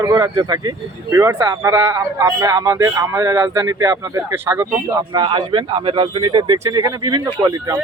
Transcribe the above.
স্বর্গরাজ্যে থাকি। ভিউয়ার্স, আপনারা আমাদের রাজধানীতে আপনাদেরকে স্বাগতম। আপনারা আসবেন আমের রাজধানীতে, দেখছেন এখানে বিভিন্ন কোয়ালিটির আম।